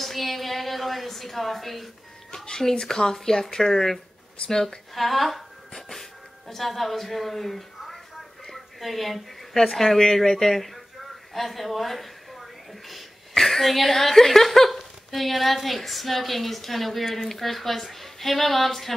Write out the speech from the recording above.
Amy, I gotta go in to see coffee. She needs coffee after smoke. Haha. Which I thought was really weird. Again. That's kind of weird right there. I thought, what? Thinking I think smoking is kind of weird in the first place. Hey, my mom's coming.